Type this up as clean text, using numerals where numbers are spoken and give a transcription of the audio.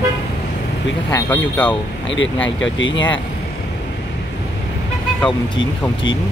Quý khách hàng có nhu cầu hãy điện ngay cho Trí nhé. 0909.